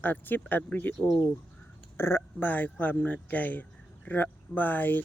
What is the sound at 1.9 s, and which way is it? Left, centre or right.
Speech, left.